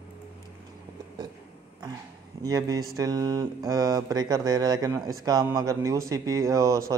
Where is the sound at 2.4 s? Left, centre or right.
Centre.